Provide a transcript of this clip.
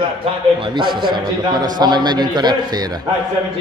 Majd visszaszaladok, mert aztán meg megyünk a reptérre.